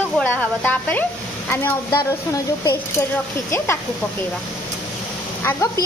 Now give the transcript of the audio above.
ଗୋଳା ହେବ। ତାପରେ ଆମେ ଅଦା ରସୁଣ ଯେଉଁ ପେଷ୍ଟ କରି ରଖିଛେ, ତାକୁ ପକେଇବା। ଆଗ।